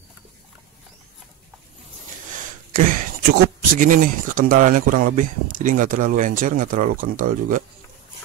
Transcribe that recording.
Oke, cukup segini nih kekentalannya kurang lebih. Jadi nggak terlalu encer, nggak terlalu kental juga.